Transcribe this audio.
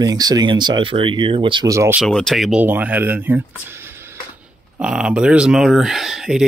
Being sitting inside for a year, which was also a table when I had it in here. But there's the motor, 8